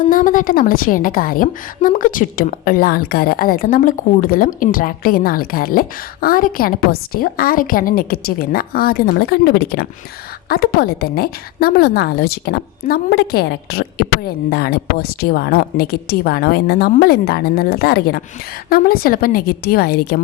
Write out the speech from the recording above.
ഒന്നാമതായിട്ട് നമ്മൾ ചെയ്യേണ്ട കാര്യം, നമുക്ക് ചുറ്റും ഉള്ള ആൾക്കാർ, അതായത് നമ്മൾ കൂടുതലും ഇൻട്രാക്ട് ചെയ്യുന്ന ആൾക്കാരിൽ ആരൊക്കെയാണ് പോസിറ്റീവ്, ആരൊക്കെയാണ് നെഗറ്റീവ് എന്ന് ആദ്യം നമ്മൾ കണ്ടുപിടിക്കണം. അതുപോലെ തന്നെ നമ്മളൊന്ന് ആലോചിക്കണം, നമ്മുടെ ക്യാരക്ടർ ഇപ്പോഴെന്താണ്, പോസിറ്റീവാണോ നെഗറ്റീവാണോ എന്ന് നമ്മൾ എന്താണെന്നുള്ളത് അറിയണം. നമ്മൾ ചിലപ്പോൾ നെഗറ്റീവായിരിക്കും.